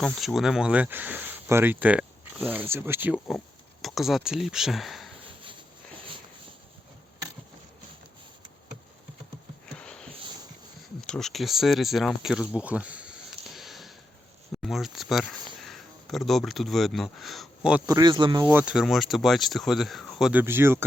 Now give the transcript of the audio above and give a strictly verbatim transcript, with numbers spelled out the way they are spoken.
Щоб вони могли перейти. Зараз я би хотів вам показати ліпше. Трошки сирість і рамки розбухли. Може, тепер, тепер добре тут видно. От, прорізали ми отвір, можете бачити, ходить, ходить бджілка.